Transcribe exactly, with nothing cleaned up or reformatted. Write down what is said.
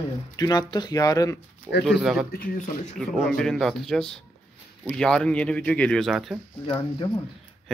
Dün attık, yarın dur bir dakika. İki gün sonra, üç gün sonra Dur, on birinde atacağız. Yarın yeni video geliyor zaten. Yarın video mu?